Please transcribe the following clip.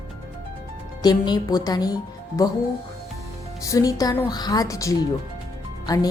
તેમને પોતાની વહુ સુનીતાનો હાથ ઝીલ્યો અને.